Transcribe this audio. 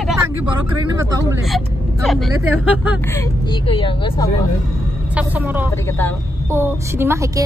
Tangki borok kwrwi ni ba tong bole. Tong bole te. Iko yango sabo. Sabo sabo ro. Bwrwi kwtal. O cinema hai khe.